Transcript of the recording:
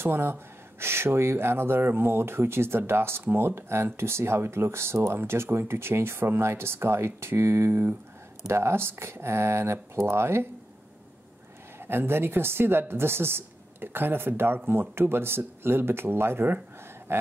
Want to show you another mode, which is the dusk mode, and to see how it looks. So I'm just going to change from night sky to dusk and apply, and then you can see that this is kind of a dark mode too, but it's a little bit lighter.